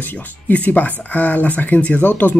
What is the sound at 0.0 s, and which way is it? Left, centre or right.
Speech, left.